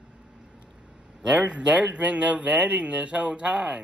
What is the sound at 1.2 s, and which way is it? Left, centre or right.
Speech, right.